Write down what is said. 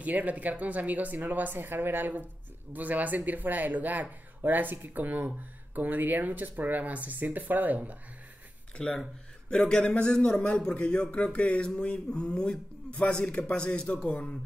Quiere platicar con sus amigos y no lo vas a dejar ver algo, pues se va a sentir fuera de lugar. Ahora sí que como dirían muchos programas, se siente fuera de onda. Claro. Pero que además es normal, porque yo creo que es muy, muy fácil que pase esto con